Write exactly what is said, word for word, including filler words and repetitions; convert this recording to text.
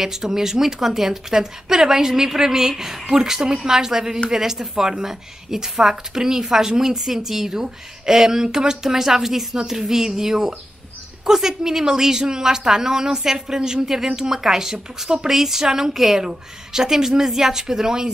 Estou mesmo muito contente, portanto, parabéns de mim para mim, porque estou muito mais leve a viver desta forma e de facto para mim faz muito sentido. Um, como eu também já vos disse noutro vídeo, o conceito de minimalismo, lá está, não, não serve para nos meter dentro de uma caixa, porque se for para isso já não quero. Já temos demasiados padrões.